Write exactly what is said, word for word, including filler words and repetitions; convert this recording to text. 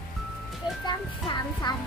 สี่สามสามสาม